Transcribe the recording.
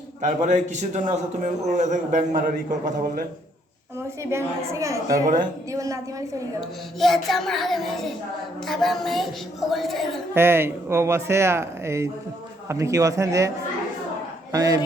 তারপরে কিসের জন্য আসো তুমি ও এত ব্যাং মারার কথা বললে? আমার সেই ব্যাংক মারছে কেন? তারপরে? দিয়ে ওর নাতি মারি চলে গেল। এ হচ্ছে আমার আগে মেরেছে, তারপর আমি ওগুলো চলে গেল। এই ও বলছে, এই আপনি কি বলছেন যে আমি।